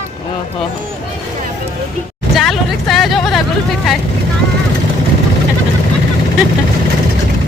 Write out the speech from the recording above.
ઓહો, ચાલુ રિક્ષા જો બધા ગુલ્ફી ખાય.